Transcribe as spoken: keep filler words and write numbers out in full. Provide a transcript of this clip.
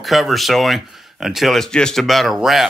Cover sewing until it's just about a wrap.